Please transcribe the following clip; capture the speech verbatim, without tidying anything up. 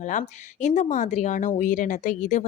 இந்த மாதிரியான உயிரினத்தை இது.